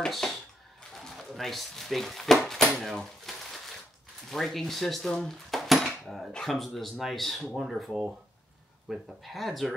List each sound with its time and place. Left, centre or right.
0.0 s speech: centre
0.9 s a sound: centre
4.3 s speech: centre